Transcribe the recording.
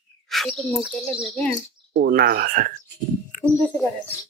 একটু মুখ দিলে নেবেন? ও না না থাক। কোন দেশে বাড়ি?